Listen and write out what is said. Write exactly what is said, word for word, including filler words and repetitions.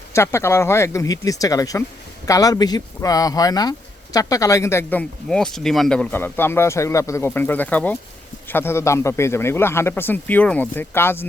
চারটা কালার হয়, একদম হিট লিস্টে কালেকশন। কালার বেশি হয় না, চারটা কালার কিন্তু একদম most demandable colour. তো আমরা শাড়িগুলো আপনাদেরকে ওপেন করে দেখাবো, সাথে সাথে দামটা পেয়ে যাবেন। এগুলো হান্ড্রেড পার্সেন্ট পিওরের মধ্যে কাজ।